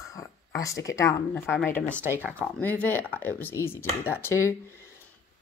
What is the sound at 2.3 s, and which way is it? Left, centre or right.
Speech, centre.